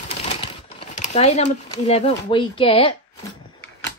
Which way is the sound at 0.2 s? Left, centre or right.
Centre.